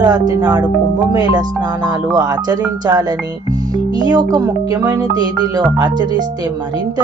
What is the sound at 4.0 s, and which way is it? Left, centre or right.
Speech, centre.